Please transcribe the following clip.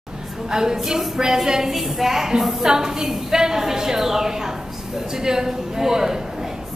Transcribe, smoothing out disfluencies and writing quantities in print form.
I will give presents something beneficial to the poor.